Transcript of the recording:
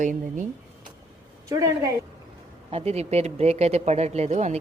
పోయిందని. చూడండి గైస్. అది రిపేర్ బ్రేక్ అయితే పడట్లేదు. అందుకే.